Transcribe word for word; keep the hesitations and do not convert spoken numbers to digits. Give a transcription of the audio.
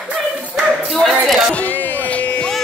Who wants it?